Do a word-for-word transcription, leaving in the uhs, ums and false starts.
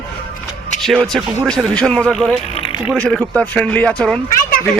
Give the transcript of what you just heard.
সে হচ্ছে কুকুরের সাথে ভীষণ মজা করে, কুকুরের সাথে খুব তার ফ্রেন্ডলি আচরণ।